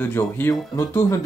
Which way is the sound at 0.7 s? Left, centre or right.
Left.